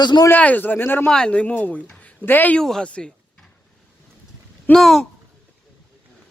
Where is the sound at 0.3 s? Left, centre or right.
Left.